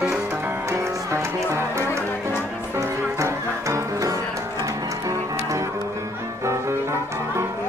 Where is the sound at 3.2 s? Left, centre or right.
Right.